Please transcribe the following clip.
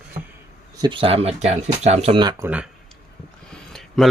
13 อาจารย์ 13 สำนักพุ้นนะ